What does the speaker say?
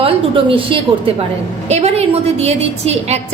দুটো মিশিয়ে করতে পারেন। এবারে এর মধ্যে দিয়ে দিচ্ছি 1